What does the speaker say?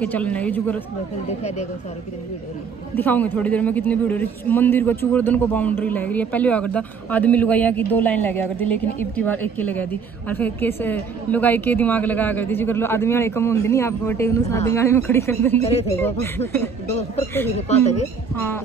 के चलना है जुगर। दिखाऊंगी थोड़ी देर में कितनी भीड़ हो रही। मंदिर को चुगरदन को बाउंड्री लग रही है। पहले हुआ करता आदमी लुगाइया की दो लाइन लगा करती, लेकिन इब की बार एक ही लगा दी। और फिर केस लुगाई के दिमाग लगा कर दी, जो आदमी वाले कम होंगे नहीं आपको बटे आदमी वाले में खड़ी कर देंगे। दो। हाँ।